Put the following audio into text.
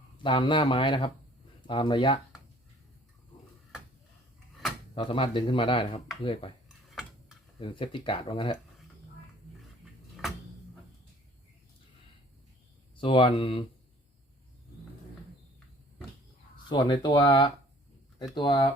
ตามหน้าไม้นะครับ ตามระยะ เราสามารถดึงขึ้นมาได้นะครับเรื่อยไป เป็น safety guard ว่างั้นเถอะ ส่วนในตัว